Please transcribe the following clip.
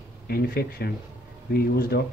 Infection, we use the